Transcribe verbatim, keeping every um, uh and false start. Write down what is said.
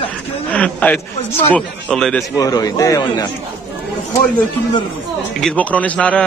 هاي سبو والله الا سبوه روين دايما. خويا يكمل. قلت بوقرونيس نهار.